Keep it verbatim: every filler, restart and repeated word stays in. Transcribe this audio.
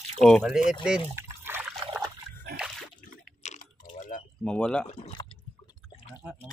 Oh. Maliit din. Mawala. Mawala.